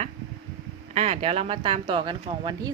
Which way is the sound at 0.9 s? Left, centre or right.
Right.